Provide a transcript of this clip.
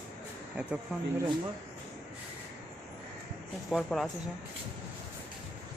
এতক্ষণ ধরে পর পর আছে সব।